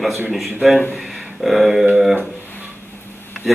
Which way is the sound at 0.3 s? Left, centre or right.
Centre.